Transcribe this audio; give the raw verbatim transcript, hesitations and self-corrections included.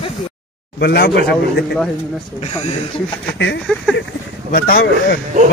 बल्लाह पर से बोल। बताओ।